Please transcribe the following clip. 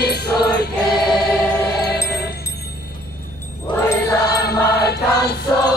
Isor ke. Moi la mai khan sob.